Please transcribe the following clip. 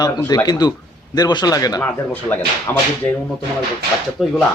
কিন্তু 1.5 বছর লাগে না। না, 1.5 বছর লাগে না। আমাদের যে উন্নত মানের বাচ্চা তো এগুলা।